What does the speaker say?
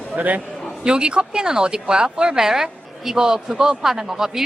그래. 여기 커피는 어디 거야? 4 Barrel? 이거 그거 파는 건가?